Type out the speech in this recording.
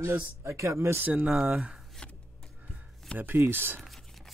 I kept missing that piece.